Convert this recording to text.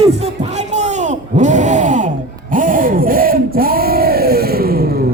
สุดท้ายก็ วัวเข้าเส้นชัย